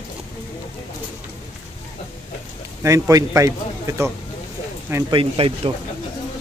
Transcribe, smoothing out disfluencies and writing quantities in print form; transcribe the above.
9.5 ito. 9.5 to.